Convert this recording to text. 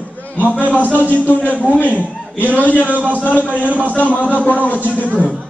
30 బస్తాలు చిత్తుండే భూమి ఈ రోజు 20 బస్తాలు 15 బస్తాలు మాత్రం కూడా వచ్చింది ఇప్పుడు.